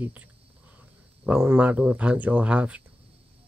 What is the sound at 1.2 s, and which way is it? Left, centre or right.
Speech, centre.